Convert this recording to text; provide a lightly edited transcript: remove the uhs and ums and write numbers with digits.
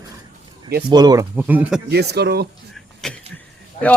বলবো না। গেস করো।